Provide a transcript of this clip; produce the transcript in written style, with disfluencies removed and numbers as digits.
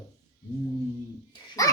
Şu.